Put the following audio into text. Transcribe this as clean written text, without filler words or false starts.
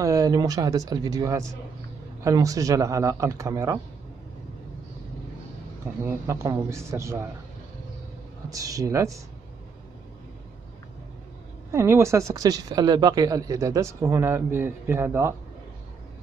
لمشاهدة الفيديوهات المسجلة على الكاميرا. يعني نقوم باسترجاع التسجيلات، يعني وستكتشف باقي الإعدادات هنا بهذا.